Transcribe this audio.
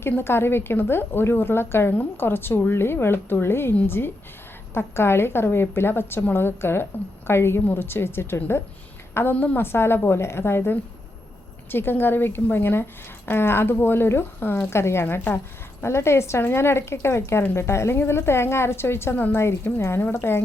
ഇന്ന് കറി വെക്കണത് ഒരു ഉരുളക്കിഴങ്ങും കുറച്ച് ഉള്ളി, വെളുത്തുള്ളി, ഇഞ്ചി, തക്കാളി, കറിവേപ്പില, പച്ചമുളകൊക്കെ കഴുകി മുറിച്ച് വെച്ചിട്ടുണ്ട്. അതൊന്ന് മസാല പോലെ, അതായത് ചിക്കൻ കറി വെക്കുമ്പോൾ ഇങ്ങനെ അതുപോലൊരു കറിയാണ് കേട്ടോ. നല്ല ടേസ്റ്റാണ്. ഞാൻ ഇടയ്ക്കൊക്കെ വെക്കാറുണ്ട് കേട്ടോ. അല്ലെങ്കിൽ ഇതിൽ തേങ്ങ അരച്ചൊഴിച്ചാൽ നന്നായിരിക്കും. ഞാനിവിടെ തേങ്ങ